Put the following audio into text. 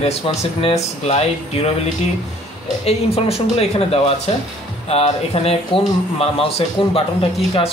Responsiveness, glide, durability, এই ইনফরমেশনগুলো এখানে দেওয়া আছে। আর এখানে কোন মাউসের কোন বাটনটা কী কাজ